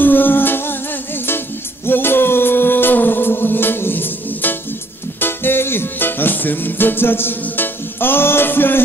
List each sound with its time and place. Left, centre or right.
0.0 s music: left